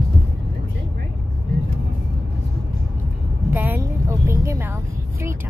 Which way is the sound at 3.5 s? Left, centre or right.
Centre.